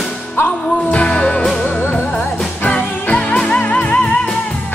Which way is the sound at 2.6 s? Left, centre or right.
Left.